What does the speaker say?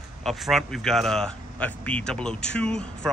Up front, we've got a FB002 from